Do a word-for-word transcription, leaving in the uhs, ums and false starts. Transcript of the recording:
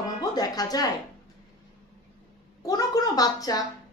প্রভাবও দেখা যায়। কোনো কোনো বাচ্চা।